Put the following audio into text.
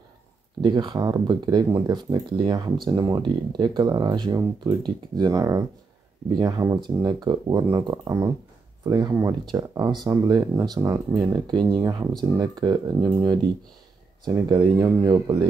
Di ko xaar bëgg rek mu def nag li nga xam se ne moo di déclaration politique générale bi nga xamante ne nag war na ko amal fa li nga xam moo di ca Assemblée nationale. Mais nag ñi nga xam se nag ñoom ñoo di Sénégalais yi, ñoom ñoo ba léegi.